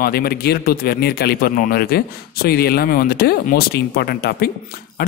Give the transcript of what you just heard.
அதே மாதிரி gear tooth vernier கேலிப்பர்னு ஒன்று இருக்குது. ஸோ இது எல்லாமே வந்துட்டு most important topic.